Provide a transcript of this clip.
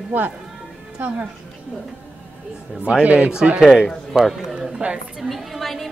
What? Tell her. My name's CK Clark. Nice to meet you. My name